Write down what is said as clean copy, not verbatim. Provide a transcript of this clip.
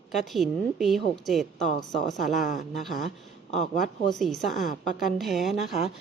กฐินปี 67 ตอกสอศาลานะคะ ออกวัดโพสีสะอาดประกันแท้นะคะ